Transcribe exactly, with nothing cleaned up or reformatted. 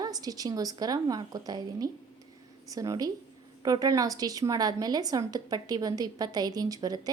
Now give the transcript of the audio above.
ಸ್ಟಿಚಿಂಗೋಸ್ಕರ ಮಾಡ್ಕೋತಾ ಇದ್ದೀನಿ. ಸೊ ನೋಡಿ, ಟೋಟಲ್ ನಾವು ಸ್ಟಿಚ್ ಮಾಡಾದಮೇಲೆ ಸೊಂಟದ ಪಟ್ಟಿ ಬಂದು ಇಪ್ಪತ್ತೈದು ಇಂಚ್ ಬರುತ್ತೆ.